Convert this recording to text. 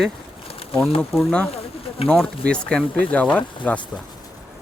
Annapurna north base ক্যাম্পে যাওয়ার রাস্তা।